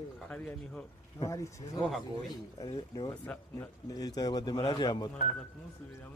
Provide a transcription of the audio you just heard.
Hariya niho. Niho hari ikibazo. Niho hagoye. Ni démarrage ya moto. Muraza kumusubiramo.